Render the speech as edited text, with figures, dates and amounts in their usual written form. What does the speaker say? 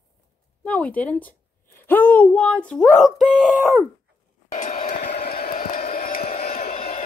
No, we didn't. Who wants root beer?